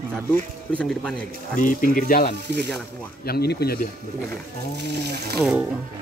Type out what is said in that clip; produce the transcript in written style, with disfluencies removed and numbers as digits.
Satu, terus yang di depannya gitu. Di pinggir jalan. Pinggir jalan semua. Yang ini punya dia. Punya dia. Oh. Oh.